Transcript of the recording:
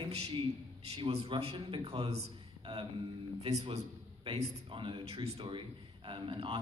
Think she was Russian because this was based on a true story. An